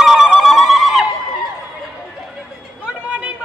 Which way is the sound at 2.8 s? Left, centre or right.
Centre.